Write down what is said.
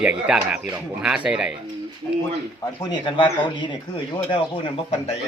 ยกอีกต่างหากพี่น้องผมหาใส่ได้ อันผู้นี้คันว่าเกาหลีนี่คืออยู่แต่ว่าผู้นั้นบ่ปานใด